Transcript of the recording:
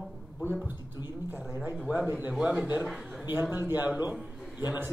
Voy a prostituir mi carrera y le voy a vender mi alma al diablo y a nacer.